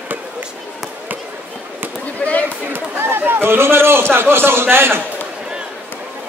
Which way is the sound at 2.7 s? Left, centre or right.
Right.